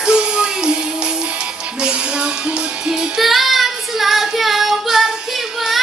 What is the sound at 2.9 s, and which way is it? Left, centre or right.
Child singing, centre.